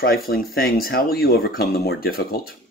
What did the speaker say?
Trifling things, how will you overcome the more difficult?